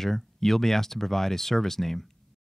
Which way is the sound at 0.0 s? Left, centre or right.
Centre.